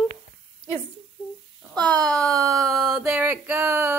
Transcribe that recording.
Yes. Oh, there it goes.